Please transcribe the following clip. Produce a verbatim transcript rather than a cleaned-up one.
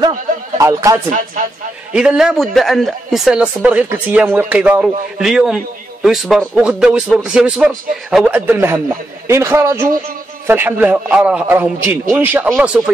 القتل. إذا لابد أن الإنسان لا صبر غير ثلاث أيام ويرقي دارو، اليوم ويصبر وغدا ويصبر وثلاث أيام ويصبر، هو أدى المهمة. إن خرجوا فالحمد لله أراهم جن، وإن شاء الله سوف.